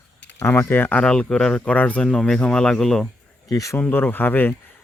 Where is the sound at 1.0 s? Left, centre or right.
Centre.